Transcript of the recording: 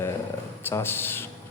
চাষ।